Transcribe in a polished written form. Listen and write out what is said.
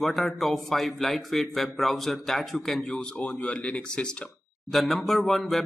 What are top 5 lightweight web browser that you can use on your Linux system? The number one web